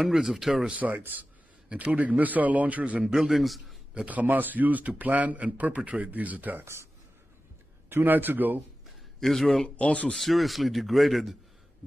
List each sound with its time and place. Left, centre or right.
0.0 s speech: centre
0.7 s speech: right
3.0 s speech: centre
3.3 s speech: centre
3.9 s speech: right
6.6 s speech: right
7.9 s speech: right
9.2 s speech: centre
9.8 s speech: left
10.1 s speech: centre